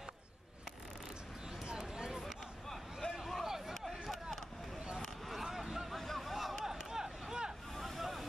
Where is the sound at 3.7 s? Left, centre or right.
Centre.